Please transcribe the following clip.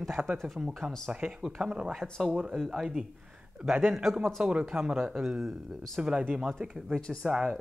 انت حطيتها في المكان الصحيح والكاميرا راح تصور ال ID. بعدين عقب ما تصور الكاميرا ال civil ID مالتك، ذيك الساعة.